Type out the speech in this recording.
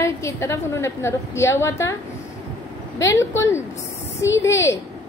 की तरफ उन्होंने अपना रुख किया हुआ था, बिल्कुल सीधे।